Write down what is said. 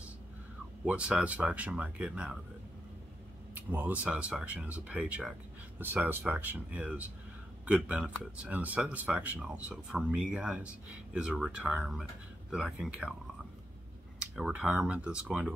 What satisfaction am I getting out of it? Well, the satisfaction is a paycheck. The satisfaction is good benefits. And the satisfaction also, for me guys, is a retirement that I can count on. A retirement that's going to